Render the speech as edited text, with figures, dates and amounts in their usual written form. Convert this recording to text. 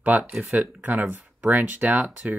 But if it kind of branched out to